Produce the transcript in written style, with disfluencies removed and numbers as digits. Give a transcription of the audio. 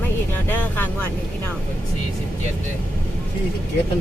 มาอีกแล้วเด้อค่ะงวดนี้พี่น้อง คน47เลย 47ท่าน